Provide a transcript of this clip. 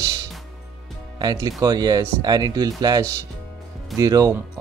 And click on yes, and it will flash the ROM.